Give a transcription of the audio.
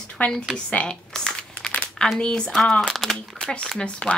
26, and these are the Christmas ones.